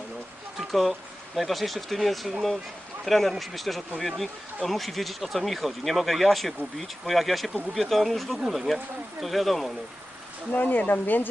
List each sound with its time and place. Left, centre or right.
0.7 s speech: centre
10.5 s speech: left